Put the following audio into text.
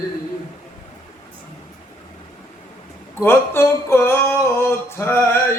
কত কথাই।